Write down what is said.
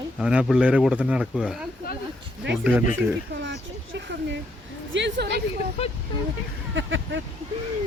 അവനാ പിള്ളേരെ കൂടെ തന്നെ നടക്കുക ഫുഡ് കണ്ടിട്ട്. Šikovne.